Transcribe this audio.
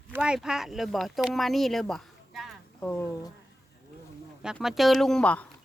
ไหว้พระเลยบ่ตรงมานี่เลยบ่ จ้า โอ้อยากมาเจอลุงบ่